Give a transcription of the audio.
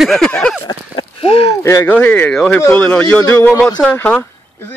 Yeah, go ahead. Go ahead, pull it on. You gonna do it one more time, huh?